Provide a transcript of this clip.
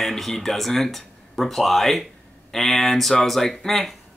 And he doesn't reply. And so I was like, meh.